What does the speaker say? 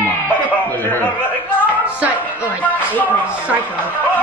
Look at her. Psycho.